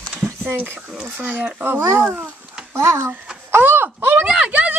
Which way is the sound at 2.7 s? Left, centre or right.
Right.